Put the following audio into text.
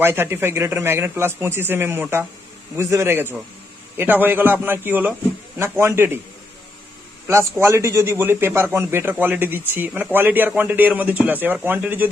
Y35 গ্রেডের magnet plus 25 mm মোটা, বুঝতে পেরে গেছো? এটা হয়ে গেল আপনার কি হলো না quantity plus quality. যদি বলি paper better quality দিচ্ছি, মানে কোয়ালিটি আর কোয়ান্টিটি এর মধ্যে চলে আসে। এবার কোয়ান্টিটি যদি